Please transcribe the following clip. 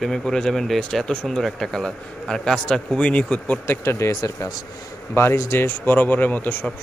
প্রেমে পড়ে যাবেন ড্রেসটা, এত সুন্দর একটা কালার, আর কাজটা খুবই নিখুঁত প্রত্যেকটা ড্রেসের কাজ। বারিশ ড্রেস বরাবরের মতো সব।